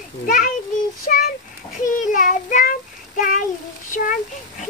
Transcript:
די לישון חילזון, די לישון.